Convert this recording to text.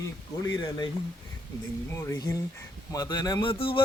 കുളിരലയും നിൻമൊഴിയിൽ മദനമധു.